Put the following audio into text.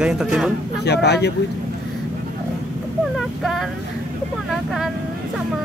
Yang tertimbun? Siapa aja, Bu, itu? Keponakan sama.